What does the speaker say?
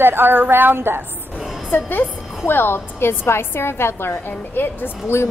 That are around us. So this quilt is by Sarah Vedler, and it just blew